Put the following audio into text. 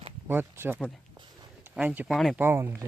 વધ છે આપણે. અહીંથી પાણી પાવાનું છે.